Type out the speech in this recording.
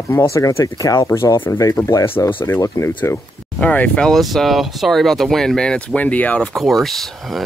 I'm also going to take the calipers off and vapor blast those so they look new too. All right, fellas, sorry about the wind, man. It's windy out, of course.